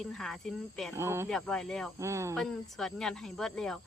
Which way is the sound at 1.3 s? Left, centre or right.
Centre.